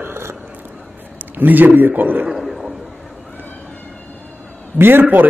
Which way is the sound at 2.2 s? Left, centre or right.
Centre.